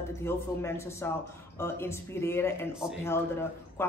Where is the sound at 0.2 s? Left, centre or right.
Centre.